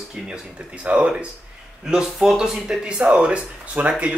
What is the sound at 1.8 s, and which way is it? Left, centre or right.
Speech, centre.